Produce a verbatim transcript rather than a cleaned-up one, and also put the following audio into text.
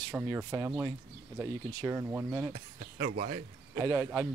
From your family that you can share in one minute? Why? I, I, I'm.